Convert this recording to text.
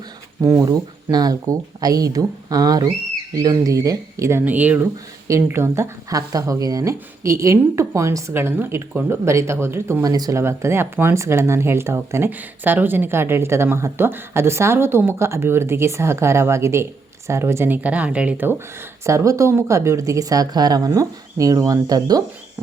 3, 4, 5, 6, ಇಲ್ಲೊಂದು ಇದೆ, ಇದನ್ನು 7, 8 ಅಂತ ಹಾಕ್ತಾ ಹೋಗಿದ್ದೇನೆ. ಈ 8 ಪಾಯಿಂಟ್ಸ್ಗಳನ್ನು ಇಟ್ಕೊಂಡು ಬರಿತಾ ಹೋದರೆ ತುಂಬಾ ಸುಲಭ ಆಗ್ತದೆ. ಆ ಪಾಯಿಂಟ್ಸ್ಗಳನ್ನು ನಾನು ಹೇಳ್ತಾ ಹೋಗ್ತೇನೆ. ಸಾರ್ವಜನಿಕ ಆಡಳಿತದ ಮಹತ್ವ: ಅದು ಸಾರ್ವತೋಮುಖ ಅಭಿವೃದ್ಧಿಗೆ ಸಹಕಾರವಾಗಿದೆ. ಸಾರ್ವಜನಿಕರ ಆಡಳಿತವು ಸರ್ವತೋಮುಖ ಅಭಿವೃದ್ಧಿಗೆ ಸಹಕಾರವನ್ನು ನೀಡುವಂಥದ್ದು.